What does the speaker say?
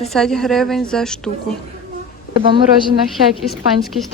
50 гривень за штуку. Морожене хек іспанський.